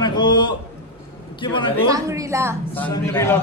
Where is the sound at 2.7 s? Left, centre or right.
Centre.